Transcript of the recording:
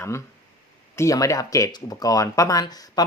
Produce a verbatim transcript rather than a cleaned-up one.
ที่ยังไม่ได้อัปเกรดอุปกรณ์ประมาณประ